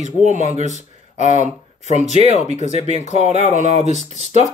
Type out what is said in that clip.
Warmongers from jail because they're being called out on all this stuff.